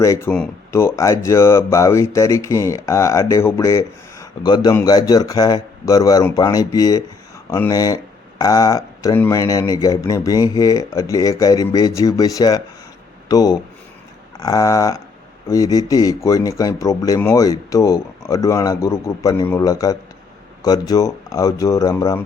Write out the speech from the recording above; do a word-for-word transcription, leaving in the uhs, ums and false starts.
રાખ્યું. તો આજ બાવીસ તારીખે આ આડે હોબળે ગદમ ગાજર ખાય, ગરવારું પાણી પીએ અને આ ત્રણ મહિનાની ગાભણી ભીં છે, એટલે એક હારે બે જીવ બસ્યા. તો આવી રીતે કોઈને કંઈ પ્રોબ્લેમ હોય તો અડવાણા ગુરુકૃપાની મુલાકાત કરજો. આવજો, રામ રામ.